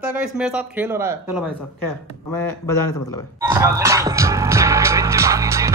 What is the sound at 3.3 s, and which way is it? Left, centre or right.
Music, centre.